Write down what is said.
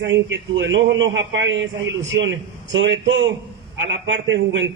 Inquietudes, no nos apaguen esas ilusiones, sobre todo a la parte de juventud.